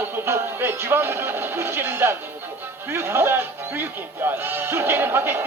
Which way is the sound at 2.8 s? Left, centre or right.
Right.